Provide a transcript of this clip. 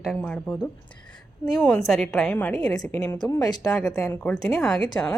ಮಾಡ್ಬೋದು. ನೀವು ಒಂದು ಸಾರಿ ಟ್ರೈ ಮಾಡಿ. ಈ ರೆಸಿಪಿ ನಿಮ್ಗೆ ತುಂಬ ಇಷ್ಟ ಆಗುತ್ತೆ ಅಂದ್ಕೊಳ್ತೀನಿ. ಹಾಗೆ ಚಾನಲ್.